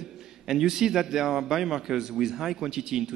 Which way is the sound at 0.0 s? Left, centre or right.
Centre.